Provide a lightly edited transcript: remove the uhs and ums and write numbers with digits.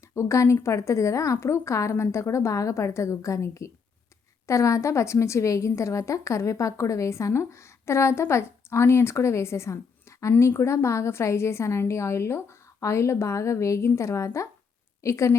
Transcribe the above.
ఉగ్గానికి పడుతుంది కదా, అప్పుడు కారం అంతా కూడా బాగా పడుతుంది ఉగ్గానికి. తర్వాత పచ్చిమిర్చి వేగిన తర్వాత కరివేపాకు కూడా వేసాను. తర్వాత ఆనియన్స్ కూడా వేసేసాను. అన్నీ కూడా బాగా ఫ్రై చేశానండి ఆయిల్లో. ఆయిల్లో బాగా వేగిన తర్వాత ఇక్కడ.